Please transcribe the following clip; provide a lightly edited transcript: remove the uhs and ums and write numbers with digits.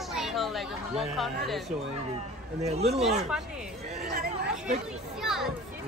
Her like more confident. Yeah, they're so angry. And they have little It's arms. funny.